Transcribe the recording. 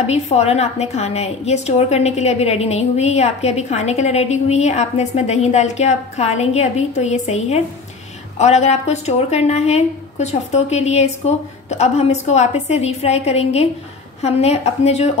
अभी फ़ौरन आपने खाना है, ये स्टोर करने के लिए अभी रेडी नहीं हुई है, ये आपके अभी खाने के लिए रेडी हुई है। आपने इसमें दही डाल के आप खा लेंगे अभी तो ये सही है। और अगर आपको स्टोर करना है कुछ हफ्तों के लिए इसको, तो अब हम इसको वापस से रीफ्राई करेंगे। हमने अपने जो